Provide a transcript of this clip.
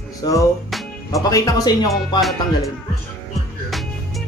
So, papakita ko sa inyo kung paano tanggalin.